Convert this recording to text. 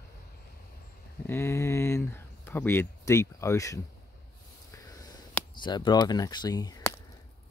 And probably a deep ocean. So, but I haven't actually